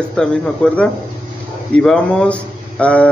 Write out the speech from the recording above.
Esta misma cuerda y vamos a